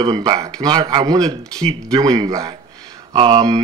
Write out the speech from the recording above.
Giving back. And I want to keep doing that.